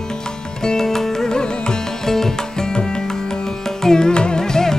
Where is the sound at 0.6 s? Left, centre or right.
Centre.